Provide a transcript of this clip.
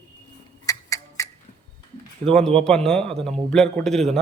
ಇದು ಒಂದು ಓಪನ್, ಅದು ನಮ್ಮ ಹುಬ್ಳಿಯವ್ರು ಕೊಟ್ಟಿದ್ರು ಇದನ್ನು.